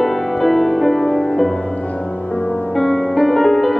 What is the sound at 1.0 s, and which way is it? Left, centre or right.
Music, centre.